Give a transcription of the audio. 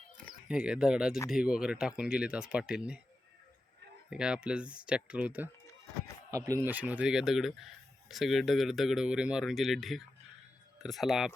हे काय दगडाचं ढीग वगैरे टाकून गेले आज पाटीलने. हे काय आपलंच ट्रॅक्टर होतं, आपलंच मशीन होतं. हे काय दगड सगळे दगड दगड वगैरे मारून गेले ढीग. तर चला.